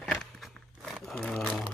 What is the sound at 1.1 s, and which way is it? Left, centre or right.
Crumpling, centre.